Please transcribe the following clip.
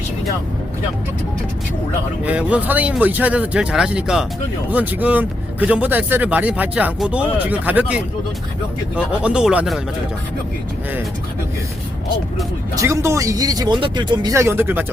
그냥 쭉쭉쭉쭉 치고 올라가는 거예요. 예, 우선 사장님 뭐 이 차에 대해서 제일 잘하시니까 그럼요. 우선 지금 그 전보다 엑셀을 많이 밟지 않고도 지금 가볍게 얹어도 가볍게 그냥 언덕 올라간다는 거죠, 맞죠, 그죠? 가볍게 지금 예. 쭉 가볍게. 아우, 그래서 야, 지금도 이 길이 지금 언덕길 좀 미세하게 언덕길 맞죠?